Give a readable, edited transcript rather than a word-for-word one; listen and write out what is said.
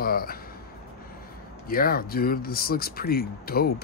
Yeah, dude, this looks pretty dope.